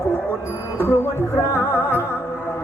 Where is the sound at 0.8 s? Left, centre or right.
Left.